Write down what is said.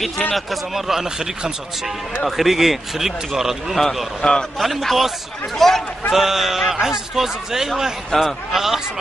جيت هنا كذا مرة، أنا خريج 95. خريج إيه؟ خريج تجارة، دبلوم تجارة. تعليم متوسط، فعايز اتوظف زي اي واحد. احصل.